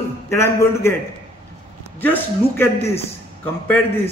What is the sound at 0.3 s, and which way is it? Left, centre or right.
Speech, centre.